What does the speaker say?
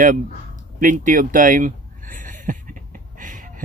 Have plenty of time.